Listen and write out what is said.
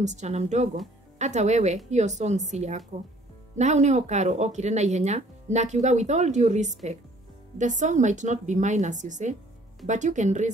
Msichana mdogo, hata wewe hiyo song si yako. Na hau niho Caro okire na ihenya na akiuga, "With all due respect, the song might not be mine as you say, but you can raise